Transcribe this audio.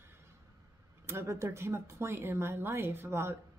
But there came a point in my life about